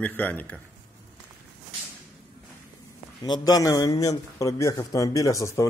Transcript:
Механика. На данный момент пробег автомобиля составляет